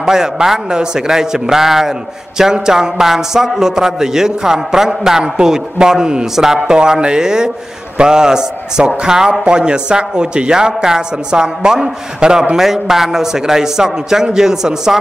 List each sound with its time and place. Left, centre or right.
0.0 s a man's voice: centre